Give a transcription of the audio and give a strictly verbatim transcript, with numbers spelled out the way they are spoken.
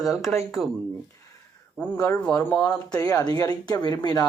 கிடைக்கும். உங்கள் வருமானத்தை அதிகரிக்க விரும்பினால்.